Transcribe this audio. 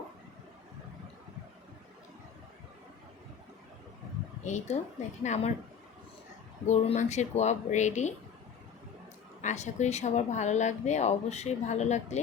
এই তো দেখেন আমার গরুর মাংসের কোয়াব রেডি। আশা করি সবার ভালো লাগবে। অবশ্যই ভালো লাগলে।